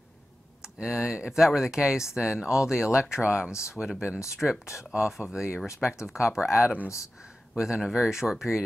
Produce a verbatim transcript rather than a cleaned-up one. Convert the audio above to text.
Uh, if that were the case, then all the electrons would have been stripped off of the respective copper atoms within a very short period.